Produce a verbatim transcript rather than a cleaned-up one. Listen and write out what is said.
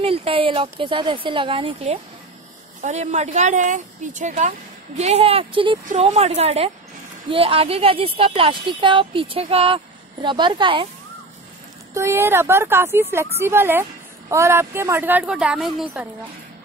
मिलता है ये लॉक के साथ ऐसे लगाने के लिए। और ये मडगार्ड है पीछे का, ये है actually pro mudguard है। ये आगे का जिसका प्लास्टिक का है और पीछे का रबर का है। तो ये रबर काफी फ्लेक्सिबल है और आपके मडगार्ड को डैमेज नहीं करेगा।